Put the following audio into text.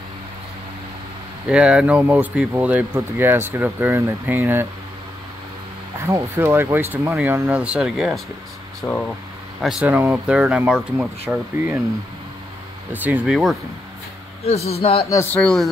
Yeah, I know most people, they put the gasket up there and they paint it. I don't feel like wasting money on another set of gaskets. So I sent them up there and I marked them with a Sharpie, and it seems to be working. This is not necessarily the